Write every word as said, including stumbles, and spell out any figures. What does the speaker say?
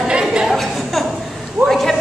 There you go. I kept.